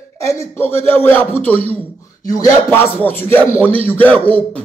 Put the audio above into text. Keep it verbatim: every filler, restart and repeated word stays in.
any kpogede wey happen to you, you get passport, you get money, you get hope.